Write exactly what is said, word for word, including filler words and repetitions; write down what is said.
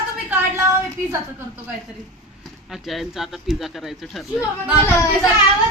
तुम्ही कार्ड लावा, मी पिझ्झाचं करतो काहीतरी. अच्छा, यांचं आता पिझ्झा करायचं ठरलंय. मग आपण पिझ्झा.